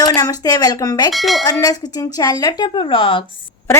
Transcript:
Hello నమస్తే, welcome back to Aruna's kitchen channel temple vlogs.